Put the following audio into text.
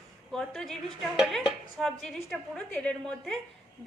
গত জিনিসটা হলে সব জিনিসটা পুরো তেলের মধ্যে।